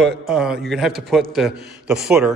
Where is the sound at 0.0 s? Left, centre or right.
Centre.